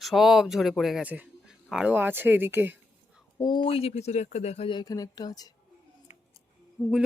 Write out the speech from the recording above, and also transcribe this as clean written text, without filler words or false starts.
সব ঝরে পড়ে গেছে। আরও আছে এদিকে, ওই যে ভিতরে একটা দেখা যায়, এখানে একটা আছে। ওগুলো।